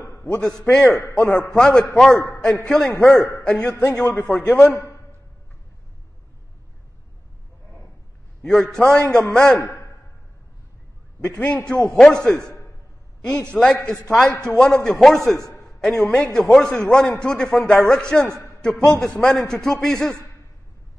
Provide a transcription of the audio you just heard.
With a spear on her private part and killing her, and you think you will be forgiven? You're tying a man between two horses. Each leg is tied to one of the horses, and you make the horses run in two different directions to pull this man into two pieces.